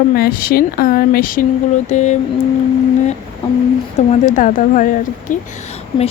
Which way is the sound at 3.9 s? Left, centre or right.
Left.